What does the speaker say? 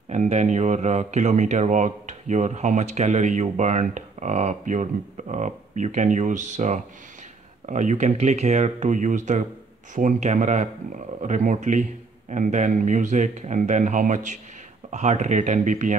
And then your kilometer walked, your how much calorie you burned, you can use, you can click here to use the phone camera remotely, and then music, and then how much heart rate and BPM.